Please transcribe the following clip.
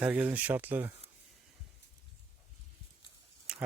Herkesin şartları.